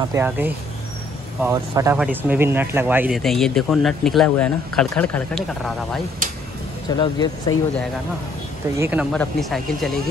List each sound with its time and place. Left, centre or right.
0.1 s speech: centre
6.9 s speech: centre
8.7 s speech: centre
9.1 s speech: centre